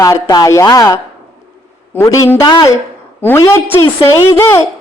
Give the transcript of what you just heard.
பார்த்தாயா? முடிந்தால் முயற்சி செய்து.